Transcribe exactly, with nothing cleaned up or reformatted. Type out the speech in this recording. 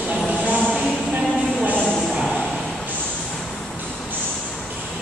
Lucky draw, please. Thank you, lucky draw.